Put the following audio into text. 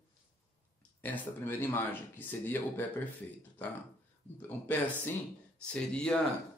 Esta primeira imagem, que seria o pé perfeito, tá? Um pé assim seria